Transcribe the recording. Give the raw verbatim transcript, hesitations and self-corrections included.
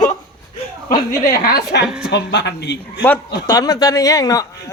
มันสิได้หาสร้างสมบ้านอีก บ่ตอนมันสั่นแห้งเนาะ